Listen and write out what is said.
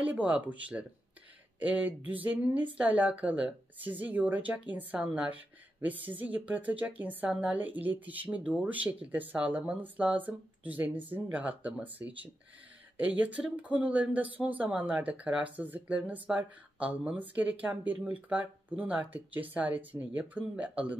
Boğa burçları, düzeninizle alakalı sizi yoracak insanlar ve sizi yıpratacak insanlarla iletişimi doğru şekilde sağlamanız lazım düzeninizin rahatlaması için. Yatırım konularında son zamanlarda kararsızlıklarınız var. Almanız gereken bir mülk var. Bunun artık cesaretini yapın ve alın.